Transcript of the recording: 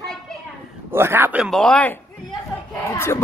I can. What happened, boy? Yes, I can. Get your